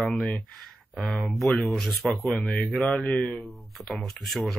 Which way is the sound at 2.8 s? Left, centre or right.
Centre.